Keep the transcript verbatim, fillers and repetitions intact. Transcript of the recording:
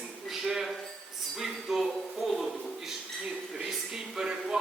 Уже звик до холоду і, і різкий перепад.